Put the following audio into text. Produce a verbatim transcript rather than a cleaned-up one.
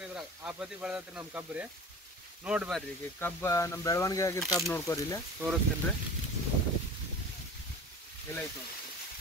ಇದ್ರಾಗ ಆ ಪತಿ ಬೆಳೆದತ್ರಿ ನಮ್ಮ ಕಬ್ಬು ರೀ. ನೋಡಿ ಬರ್ರಿ, ಈಗ ಕಬ್ಬ ನಮ್ಮ ಬೆಳವಣಿಗೆ ಆಗಿದ್ದ ಕಬ್ಬು ನೋಡ್ಕೋರಿ, ಇಲ್ಲೇ ತೋರಿಸ್ತೀನಿ ರೀ. ಇಲ್ಲ ಐತೆ ನೋಡ್ರಿ.